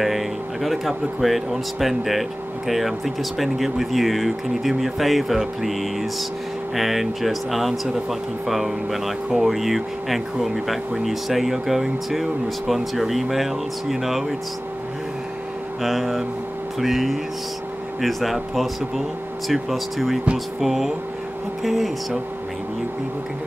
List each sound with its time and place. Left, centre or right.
0.0 s speech: centre
15.8 s speech: centre